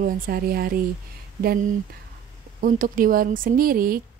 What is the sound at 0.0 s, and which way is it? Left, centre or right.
Speech, right.